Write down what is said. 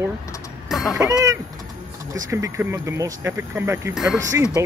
Come on! This can become the most epic comeback you've ever seen.